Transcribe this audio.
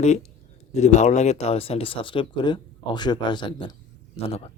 যদি ভালো লাগে তাহলে চ্যানেলটি সাবস্ক্রাইব করে অবশ্যই পাশে থাকবেন। ধন্যবাদ।